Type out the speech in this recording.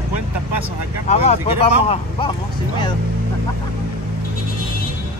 Cuenta pasos acá. Ah, va, pues vamos, sin miedo.